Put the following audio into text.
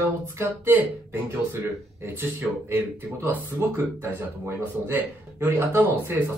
を使って勉強する、知識を得るっていうことはすごく大事だと思いますので、より頭を精査